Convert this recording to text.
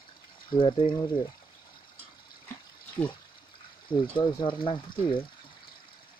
Buat gitu ya. Kok bisa renang gitu ya?